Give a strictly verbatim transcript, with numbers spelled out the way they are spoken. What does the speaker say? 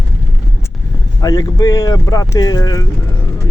А якби брати.